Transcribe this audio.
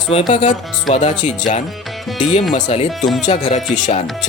स्वयंपाकात स्वादाची जान, DM मसाले तुमच्या घराची शान.